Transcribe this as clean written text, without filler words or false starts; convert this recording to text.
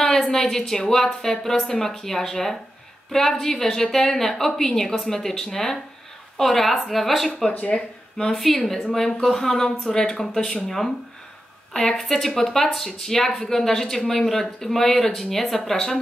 Kanale znajdziecie łatwe, proste makijaże, prawdziwe, rzetelne opinie kosmetyczne oraz dla Waszych pociech mam filmy z moją kochaną córeczką Tosiunią. A jak chcecie podpatrzyć, jak wygląda życie w mojej rodzinie, zapraszam.